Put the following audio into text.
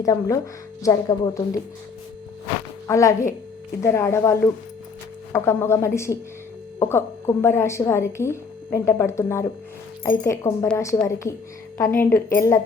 జీవితంలో జరగబోతుంది. అలాగే ఇద్దరు ఆడవాళ్ళు, ఒక మగ మనిషి ఒక కుంభరాశి వారికి వెంటబడుతున్నారు. అయితే కుంభరాశి వారికి 12 ఏళ్ళ.